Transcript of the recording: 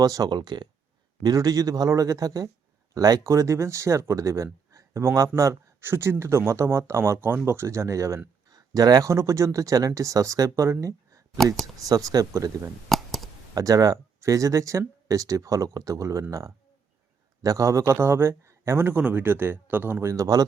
সকলকে। ভিডিওটি যদি ভালো লেগে থাকে লাইক করে দিবেন, শেয়ার করে দিবেন এবং আপনার সুচিন্তিত মতামত আমার কমেন্ট বক্সে জানিয়ে যাবেন। যারা এখনও পর্যন্ত চ্যানেলটি সাবস্ক্রাইব করেননি প্লিজ সাবস্ক্রাইব করে দিবেন, আর যারা পেজে দেখছেন পেজটি ফলো করতে ভুলবেন না। দেখা হবে, কথা হবে এমনই কোনো ভিডিওতে। ততক্ষণ পর্যন্ত ভালো।